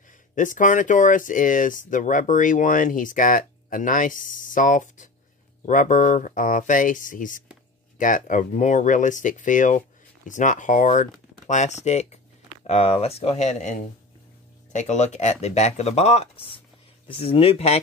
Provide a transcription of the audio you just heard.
This Carnotaurus is the rubbery one. He's got a nice soft rubber face. He's got a more realistic feel. He's not hard plastic. Let's go ahead and take a look at the back of the box. This is new packaging.